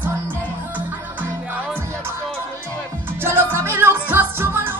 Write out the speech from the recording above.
Jealous of me looks just to my.